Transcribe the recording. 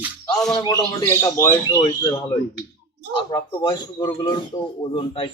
তার মানে মোটামুটি একটা বয়সও হয়েছে ভালোই। আর প্রাপ্তবয়স্ক গরুগুলোর তো ওজনটা।